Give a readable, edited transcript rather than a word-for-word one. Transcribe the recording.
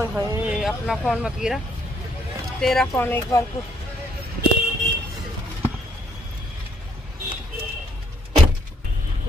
अपना फोन मत गिरा, तेरा फोन एक बार को।